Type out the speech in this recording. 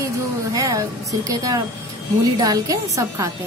जो है सिरके का मूली डाल के सब खाते हैं।